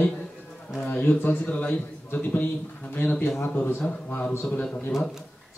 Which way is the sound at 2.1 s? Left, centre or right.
Left.